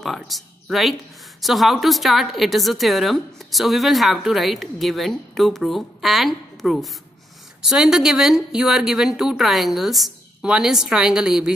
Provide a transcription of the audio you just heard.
Parts, right? So how to start? It is a theorem. So we will have to write given, to prove and proof. So in the given, you are given two triangles. One is triangle ABC.